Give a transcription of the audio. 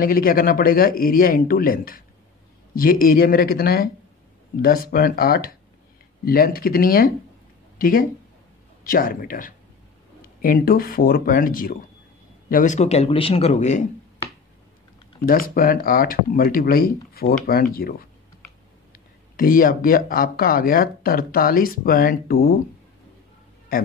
के लिए क्या करना पड़ेगा, area into length. ये एरिया मेरा कितना है 10.8, लेंथ कितनी है, ठीक है, 4 मीटर इंटू 4.0। जब इसको कैलकुलेशन करोगे 10.8 मल्टीप्लाई 4.0, तो ये आपका आ गया 43.2।